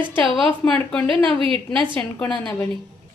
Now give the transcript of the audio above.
Stove off ಮಾಡಿಕೊಂಡು ನಾವು ಹಿಟ್ಟನ್ನ ಚೆನ್ಕೊಳೋಣ ಬನ್ನಿ.